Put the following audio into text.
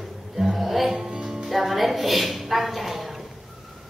จะมาเล่นเพลงตั้งใจค่ะ